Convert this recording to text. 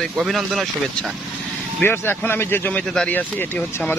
অভিনন্দন ও শুভেচ্ছা। ভিউয়ার্স, এখন আমি যে জমিতে দাঁড়িয়ে আছি এটি হচ্ছে আমাদের